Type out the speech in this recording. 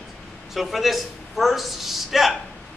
So for this first step,